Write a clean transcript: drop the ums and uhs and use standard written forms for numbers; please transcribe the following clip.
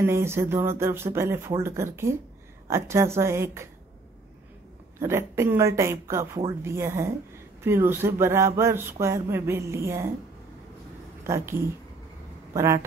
मैंने इसे दोनों तरफ से पहले फोल्ड करके अच्छा सा एक रेक्टेंगल टाइप का फोल्ड दिया है, फिर उसे बराबर स्क्वायर में बेल लिया है ताकि पराठा।